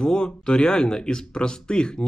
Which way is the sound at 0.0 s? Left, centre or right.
Centre.